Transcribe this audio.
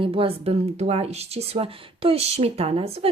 Nie była zbyt mdła i ścisła. To jest śmietana.